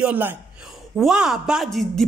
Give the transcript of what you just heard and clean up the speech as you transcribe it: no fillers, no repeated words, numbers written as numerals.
Line. What about the